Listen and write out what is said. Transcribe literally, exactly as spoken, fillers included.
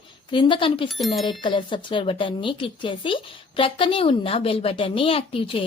క్రింద కనిపిస్తున్న red colour subscribe button ని క్లిక్ చేసి ప్రక్కనే ఉన్న బెల్ బటన్ ని యాక్టివ్ చేయండి.